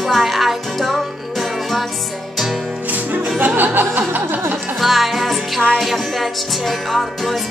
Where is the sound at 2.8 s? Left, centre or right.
Right.